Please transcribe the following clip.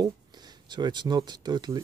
So it's not totally